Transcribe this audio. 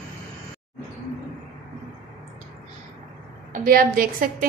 अभी आप देख सकते